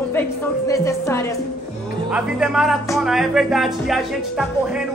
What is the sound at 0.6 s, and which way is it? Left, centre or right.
Speech, centre.